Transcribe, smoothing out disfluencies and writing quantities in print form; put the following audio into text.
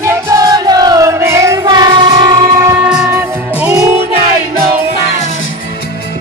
El color del mar, una y no más.